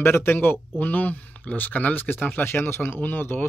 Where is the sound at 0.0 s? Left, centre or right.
Left.